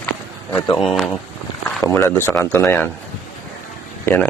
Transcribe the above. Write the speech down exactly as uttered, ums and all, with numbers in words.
Itong pamula doon sa kanto na yan. Yan.